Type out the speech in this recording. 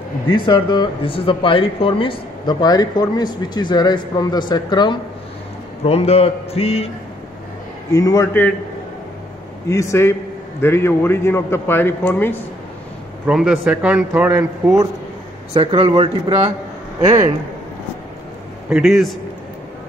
This is the piriformis. The piriformis which is arise from the sacrum, from the three inverted E shape, there is a origin of the piriformis from the second, third and fourth sacral vertebra, and it is